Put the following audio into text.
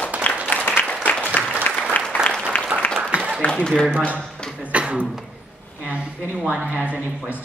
Thank you very much, Professor Hu. And if anyone has any questions,